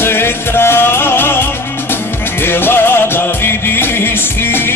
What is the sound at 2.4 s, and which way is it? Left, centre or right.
Music, left.